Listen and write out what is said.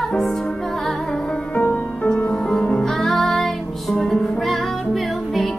Right. I'm sure the crowd will make